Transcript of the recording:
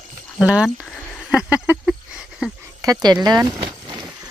Lên. Khách chạy lên.